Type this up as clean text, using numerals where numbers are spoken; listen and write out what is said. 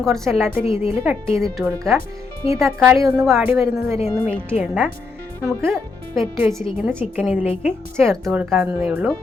കുറച്ചല്ലാത്ത രീതിയിൽ കട്ട് ചെയ്തിട്ട് കൊടുക്കുക. ഈ തക്കാളി ഒന്ന് വാടി വരുന്നത് വരെ ഒന്നും വെയിറ്റ് ചെയ്യണ്ട. നമുക്ക് പെരട്ടി വെച്ചിരിക്കുന്ന ചിക്കൻ ഇതിലേക്ക് ചേർത്ത് കൊടുക്കാവുന്നതേ ഉള്ളൂ.